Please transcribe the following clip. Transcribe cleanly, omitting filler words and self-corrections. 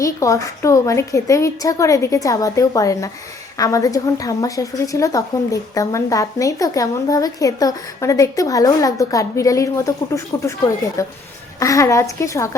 কষ্ট, মানে খেতেও ইচ্ছা করে, এদিকে চাবাতেও পারে না। আমাদের যখন ঠাম্মা শাশুড়ি ছিল তখন দেখতাম, মানে দাঁত নেই তো কেমনভাবে খেত, মানে দেখতে ভালোও লাগতো, কাঠবিড়ালির মতো কুটুস কুটুস করে খেত। আর আজকে সকাল।